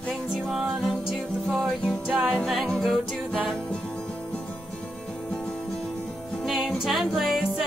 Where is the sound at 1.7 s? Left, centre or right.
Centre.